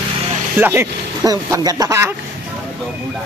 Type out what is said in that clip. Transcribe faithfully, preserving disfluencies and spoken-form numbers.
Lime, panggata.